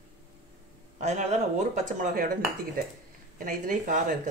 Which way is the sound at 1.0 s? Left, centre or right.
Right.